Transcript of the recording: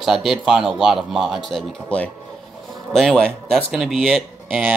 I did find a lot of mods that we can play. But anyway, that's going to be it. And